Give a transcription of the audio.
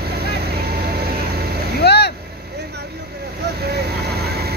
Iván. Es más vivo que nosotros.